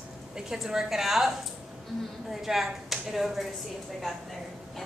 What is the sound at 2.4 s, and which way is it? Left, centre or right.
A woman's voice, centre.